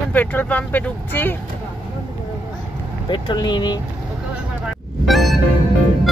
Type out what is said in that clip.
Petrol পাম্পে ঢুকছি, petrol নিয়ে নি।